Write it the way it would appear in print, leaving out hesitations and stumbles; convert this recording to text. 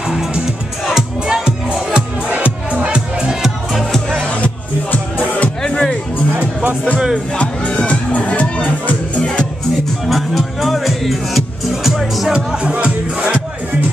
Henry, bust the move.